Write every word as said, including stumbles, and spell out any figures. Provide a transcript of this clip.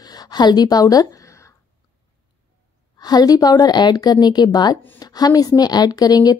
हल्दी पाउडर। हल्दी powder add करने के बाद हम इसमें ऐड करेंगे।